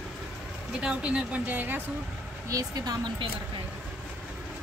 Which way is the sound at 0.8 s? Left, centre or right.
Centre.